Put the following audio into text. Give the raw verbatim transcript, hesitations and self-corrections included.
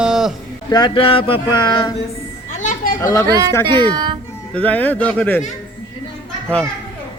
Tata পাপা, আল্লাহ হাফেজ। কাকি তো যাই, হ্যাঁ, দোয়া করেন। হ্যাঁ।